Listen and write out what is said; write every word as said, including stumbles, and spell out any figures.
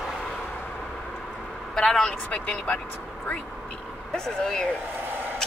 But I don't expect anybody to agree with me. This is weird.